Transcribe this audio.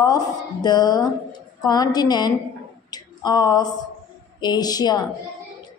Of the continent of Asia.